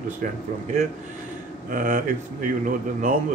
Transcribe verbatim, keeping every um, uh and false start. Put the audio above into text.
Understand from here. Uh, if you know the normal.